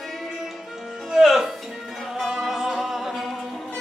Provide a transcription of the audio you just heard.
Afinal.